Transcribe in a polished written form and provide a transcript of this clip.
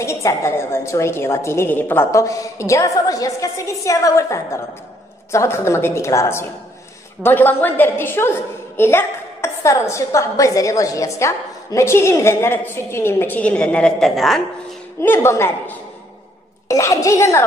Ass-agi tettɛeddaḍ, nettwali-k di la télé, di les plateaux. Grâce à la JSK, ass-agi tesɛiḍ awal theddreḍ. Truḥeḍ txedmeḍ des déclarations. Donc la moindre des choses, ilaq ad s-terreḍ ciṭuḥ n wazal i la JSK. Mačči d imdanen ara tettsutinim, mačči d imdanen ara tettabaɛem. Mais bon, maɛlic. Lḥaǧa yellan ar